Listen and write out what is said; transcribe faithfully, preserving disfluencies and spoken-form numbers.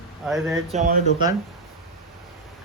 আর এটা হচ্ছে আমাদের দোকান।